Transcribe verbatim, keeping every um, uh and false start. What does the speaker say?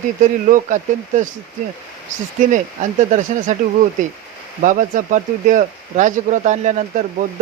तरी लोक अत्यंत शिस्ती शिस्तीने अंत्यदर्शनासाठी उभे होते. बाबाचा पार्थिव देह राजगृहात आणल्यानंतर बौद्ध.